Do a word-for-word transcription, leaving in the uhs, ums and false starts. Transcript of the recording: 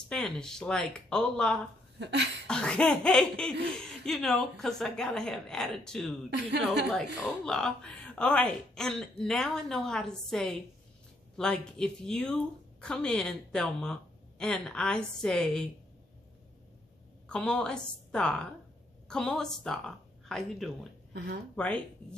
Spanish, like hola. Okay, you know, because I gotta have attitude, you know, like hola. All right, and now I know how to say, like, if you come in, Thelma, and I say, ¿Cómo está? ¿Cómo está? How you doing? Uh-huh. Right?